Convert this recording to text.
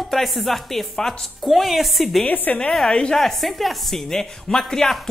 Esses artefatos, coincidência, né? Aí já é sempre assim, né? Uma criatura